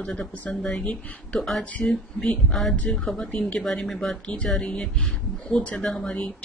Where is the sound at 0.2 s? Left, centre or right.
Centre.